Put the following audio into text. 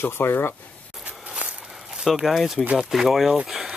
She'll fire up. So guys, we got the oil.